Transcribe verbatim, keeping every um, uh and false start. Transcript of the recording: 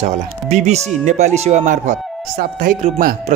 होला। बीबीसी नेपाली सेवा मार्फत साप्ताहिक रूपमा।